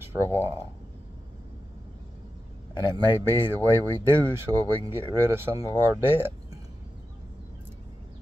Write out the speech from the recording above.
For a while. And it may be the way we do so we can get rid of some of our debt.